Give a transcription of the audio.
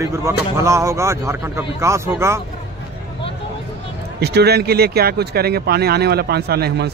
गुरबा का भला होगा, झारखंड का विकास होगा। स्टूडेंट के लिए क्या कुछ करेंगे पाने आने वाला 5 साल में हेमंत?